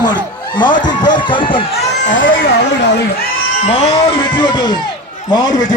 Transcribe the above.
மாட்டின் பேர் கருப்பன். அழகு அழகு அழகு. மாடு வெற்றி பெற்றது. மாடு வெற்றி.